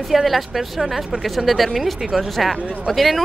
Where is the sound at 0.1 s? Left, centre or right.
Centre.